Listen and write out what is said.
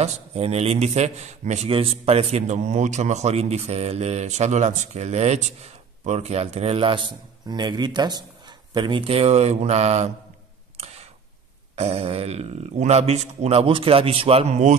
En el índice me sigue pareciendo mucho mejor índice el de Shadowlands que el de Edge, porque al tener las negritas permite una búsqueda visual